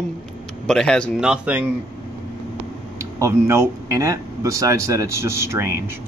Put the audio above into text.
But it has nothing of note in it besides that it's just strange.